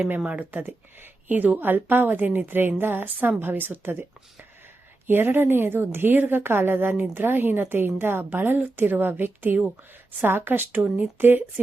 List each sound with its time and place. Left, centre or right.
0.3 s speech: right
5.0 s speech: right